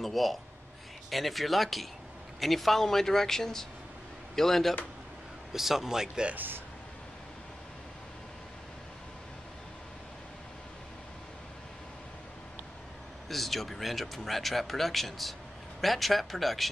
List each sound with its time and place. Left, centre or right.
0.0 s speech: centre
5.5 s a man's voice: centre
6.3 s speech: right
13.3 s speech: centre